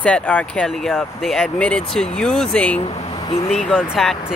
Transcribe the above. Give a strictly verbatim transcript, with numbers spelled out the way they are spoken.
Set R. Kelly up. They admitted to using illegal tactics.